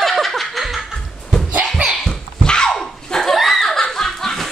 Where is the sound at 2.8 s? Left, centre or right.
Centre.